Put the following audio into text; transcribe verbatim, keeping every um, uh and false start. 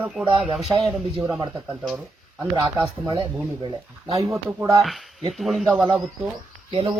ಕೂಡ ವ್ಯವಸಾಯ ನಂಬಿ ಜೀವನ ಮಾಡ್ತಕ್ಕಂಥವ್ರು. ಅಂದ್ರೆ ಆಕಾಶದ ಮಳೆ, ಭೂಮಿ ಬೆಳೆ. ನಾವು ಇವತ್ತು ಕೂಡ ಎತ್ತುಗಳಿಂದ ಹೊಲ ಉತ್ತು ಕೆಲವು.